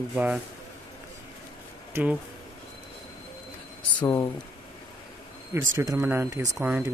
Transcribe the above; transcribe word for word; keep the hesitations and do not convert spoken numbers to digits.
By two. So its determinant is going to